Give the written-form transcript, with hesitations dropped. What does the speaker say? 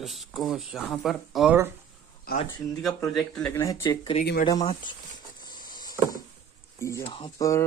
इसको यहाँ पर। और आज हिंदी का प्रोजेक्ट लगना है, चेक करेगी मैडम आज। यहाँ पर।